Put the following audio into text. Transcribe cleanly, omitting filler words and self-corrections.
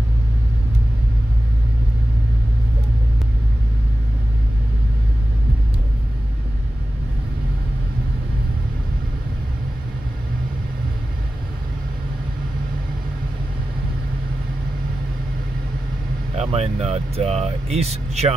I mean, East China.